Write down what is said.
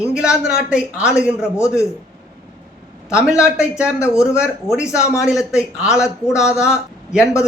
இங்கிலாந்து நாட்டை ஆளுகின்ற போது தமிழ்நாட்டைச் சேர்ந்த ஒருவர் ஒடிசா மாநிலத்தை ஆளக்கூடாதா என்பது.